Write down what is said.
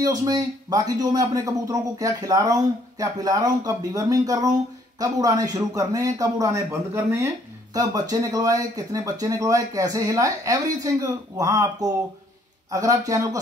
है उसमें। बाकी जो मैं अपने कबूतरों को क्या खिला रहा हूँ, क्या पिला रहा हूँ, कब डिवर्मिंग कर रहा हूँ, कब उड़ाने शुरू करने हैं, कब उड़ाने बंद करने हैं, कब बच्चे निकलवाए, कितने बच्चे निकलवाए, कैसे हिलाए, एवरीथिंग वहां आपको, अगर आप चैनल को।